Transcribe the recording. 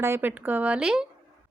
కడాయి పెట్టుకోవాలి.